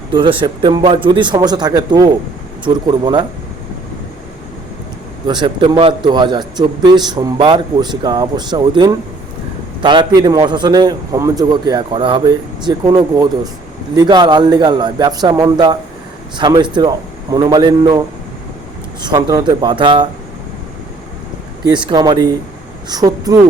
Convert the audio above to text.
2 September যদি সমস্যা থাকে তো জোর করব না। 2 সেপ্টেম্বর 2024 সোমবার কৌশিকী অমাবস্যা, ওই দিন তারাপীঠ মহাশ্মশানে হোমযোগ ক্রিয়া করা হবে। যে কোনো গ্রহদোষ, লিগাল আনলিগাল নয়, ব্যবসা মন্দা, স্বামী স্ত্রীর মনোমালিন্য, সন্তানতে বাধা, কেস কামারি, শত্রু।